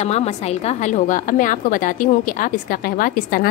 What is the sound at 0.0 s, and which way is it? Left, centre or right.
A woman's voice, left.